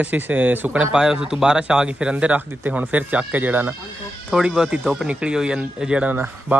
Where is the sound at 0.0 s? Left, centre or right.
Centre.